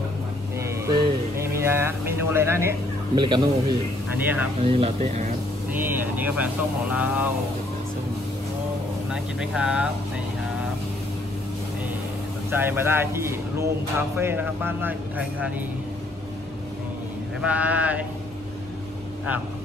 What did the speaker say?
นี่ เต้ นี่มีอะไรนะเมนูอะไรนะนี้ อเมริกาโน่พี่ อันนี้ครับ อันนี้ลาเต้อาร์ต นี่อันนี้กาแฟส้มของเรา ส้ม โอ้น่ากินไหมครับนี่ครับนี่สนใจมาได้ที่รูมคาเฟ่นะครับ บ้านไร่อุทัยธานีนี่บ๊ายบายอ้าว